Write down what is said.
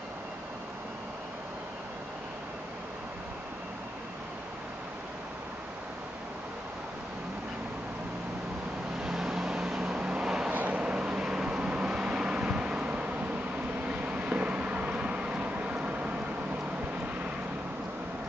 (no speech)